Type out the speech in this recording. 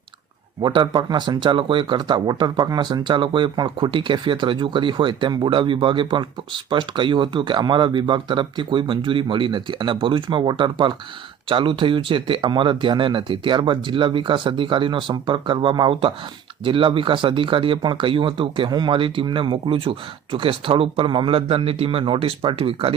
Water પાર્કના સંચાલકોએ કરતા water પાર્કના સંચાલકોએ પણ ખોટી કેફિયત રજૂ કરી હોય તેમ બુડા વિભાગે પણ સ્પષ્ટ કહ્યું હતું કે અમારા વિભાગ તરફથી કોઈ મંજૂરી મળી નથી અને ભરૂચમાં વોટર પાર્ક ચાલુ થયું છે તે અમારા ધ્યાને નથી. ત્યારબાદ જિલ્લા વિકાસ અધિકારીનો સંપર્ક કરવામાં આવતા જિલ્લા વિકાસ અધિકારીએ પણ કહ્યું હતું કે હું મારી ટીમને મોકલું છું. જોકે સ્થળ ઉપર મામલતદારની ટીમે નોટિસ પાઠવી.